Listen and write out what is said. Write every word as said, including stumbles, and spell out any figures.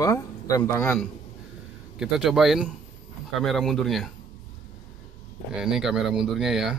Rem tangan. Kita cobain kamera mundurnya. Nah, ini kamera mundurnya ya.